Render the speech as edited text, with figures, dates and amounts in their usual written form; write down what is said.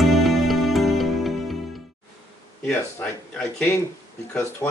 Yes, I came because